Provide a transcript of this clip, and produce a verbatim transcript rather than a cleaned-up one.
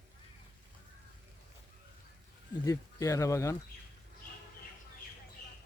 এই যে পেয়ারা বাগান।